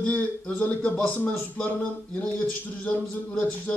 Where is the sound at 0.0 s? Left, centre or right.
Left.